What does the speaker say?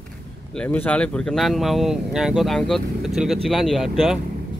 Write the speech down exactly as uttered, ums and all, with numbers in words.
Lek misalnya berkenan mau ngangkut-angkut kecil-kecilan ya ada.